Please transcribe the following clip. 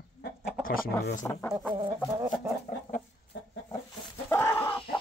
Kaşının arasına.